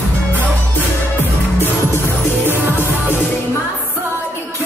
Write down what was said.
It ain't my fault. You